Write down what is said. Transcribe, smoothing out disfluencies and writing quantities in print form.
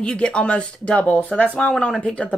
You get almost double. So that's why I went on and picked up the